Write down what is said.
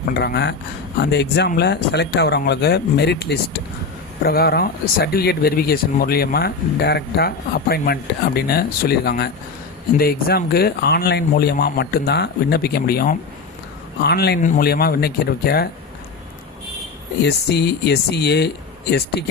பண்ணுறாங்க. அந்த எக்ஸாமில் செலக்ட் ஆகிறவங்களுக்கு மெரிட் லிஸ்ட் பிரகாரம் சர்டிஃபிகேட் வெரிஃபிகேஷன் மூலியமாக டைரெக்டாக அப்பாயின்மெண்ட் அப்படின்னு சொல்லியிருக்காங்க. இந்த எக்ஸாமுக்கு ஆன்லைன் மூலியமாக மட்டும்தான் விண்ணப்பிக்க முடியும். ஆன்லைன் மூலியமாக விண்ணப்பிக்க SC, SCA, ST.